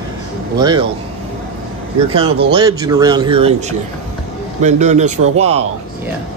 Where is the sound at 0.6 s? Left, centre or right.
Centre.